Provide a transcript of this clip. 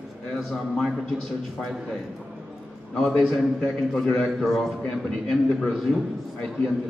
as a MikroTik certified technical. Nowadays, I'm technical director of company MD Brazil, IT and